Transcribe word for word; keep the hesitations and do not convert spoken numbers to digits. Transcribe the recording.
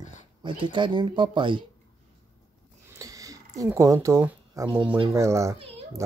Vai ter carinho do papai. Enquanto a mamãe vai lá.